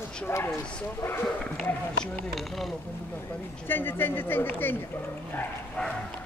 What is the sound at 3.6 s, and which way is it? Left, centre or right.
Speech, left.